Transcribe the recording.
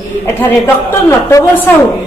ଏଠାରେ ଡକ୍ଟର ନଟବର ସାହୁ।